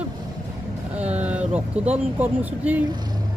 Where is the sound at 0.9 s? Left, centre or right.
Centre.